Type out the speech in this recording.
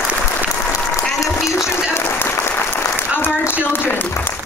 And the futures of our children.